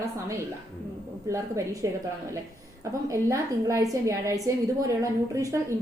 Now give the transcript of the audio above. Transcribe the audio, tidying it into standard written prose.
സമയമില്ല, പിള്ളേർക്ക് പരീക്ഷയൊക്കെ തുടങ്ങുമല്ലേ. അപ്പം എല്ലാ തിങ്കളാഴ്ചയും വ്യാഴാഴ്ചയും ഇതുപോലെയുള്ള ന്യൂട്രീഷണൽ.